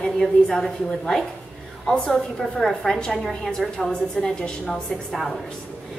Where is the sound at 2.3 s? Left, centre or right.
Centre.